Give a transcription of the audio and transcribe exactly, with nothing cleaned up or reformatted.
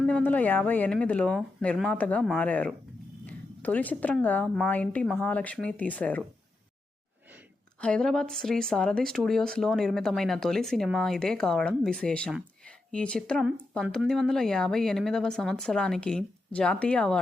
పంతొమ్మిది వందల యాభై ఎనిమిదిలో నిర్మాతగా మారారు. తొలి చిత్రంగా మా ఇంటి మహాలక్ష్మి తీశారు. హైదరాబాద్ శ్రీ సారథి స్టూడియోస్లో నిర్మితమైన తొలి సినిమా ఇదే కావడం విశేషం. ఈ చిత్రం పంతొమ్మిది వందల యాభై ఎనిమిదవ సంవత్సరానికి జాతీయ అవార్డు.